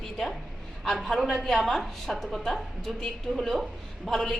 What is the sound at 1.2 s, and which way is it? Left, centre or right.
A woman's voice, centre.